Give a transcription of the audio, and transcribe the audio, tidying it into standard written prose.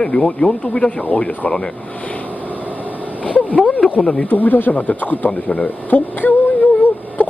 4扉車が多いですからね。なんでこんな2扉車なんて作ったんでしょうね。特急用とか。